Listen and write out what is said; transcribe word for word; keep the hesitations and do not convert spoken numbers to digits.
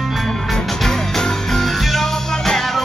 Get off my ladder.